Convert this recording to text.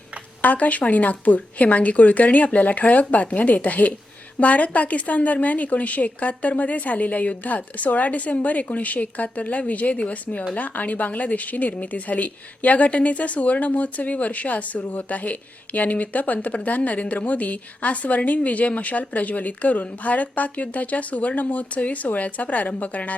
आकाशवाणी नागपूर, हेमांगी कुलकर्णी आपल्याला ठळक बातम्या देत आहे. भारत पाकिस्तान दरम्यान 1971मध्ये झालेल्या युद्धात 16 डिसेंबर 1971ला विजय दिवस मिळवला आणि बांगलादेशची निर्मिती झाली. या घटनेचं सुवर्ण महोत्सवी वर्ष आज सुरू होत आहे. यानिमित्त पंतप्रधान नरेंद्र मोदी आज स्वर्णिम विजय मशाल प्रज्वलित करून भारत पाक युद्धाच्या सुवर्ण महोत्सवी सोहळ्याचा प्रारंभ करणार.